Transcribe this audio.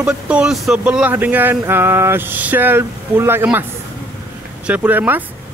Betul sebelah dengan Shell Pulai Emas. Shell Pulai Emas.